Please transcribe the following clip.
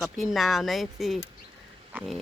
กับพี่นาวนะ FC นี่